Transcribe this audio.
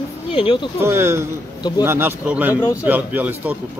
Nie, nie o to chodzi. To jest To była nasz problem dobra ocena. Białystoku.